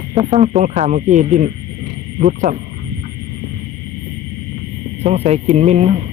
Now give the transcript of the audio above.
ถ้าฟังตรงขาเมื่อกี้ดิ้น หลุดซ้ำ สงสัยกินมินมั้ง